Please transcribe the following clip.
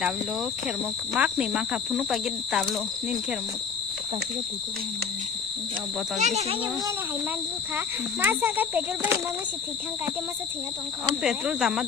Tablo khermok maknwi mankha, phunuk paigwi tablo nini khermok. Botol bisingo. Miyani hai manbukha. Masa khe petrol bai mano se thwi thangkha, tei masa thwina tongkha. O petrol dama.